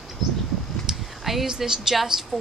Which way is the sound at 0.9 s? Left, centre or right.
Centre.